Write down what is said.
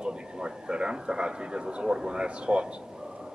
Hatodik nagy terem, tehát így ez az orgona, ez hat.